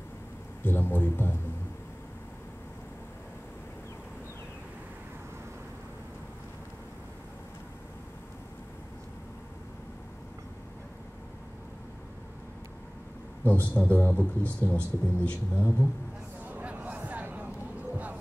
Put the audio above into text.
El a muri pa mi. Nos ta adorá Bo, Cristo, i nos ta bendishoná Bo.